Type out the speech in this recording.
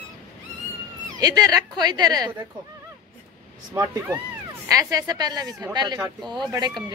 इधर रखो, इधर देखो स्मार्टी को। ऐसे ऐसे पहले भी था, पहले ओ बड़े कमजोर।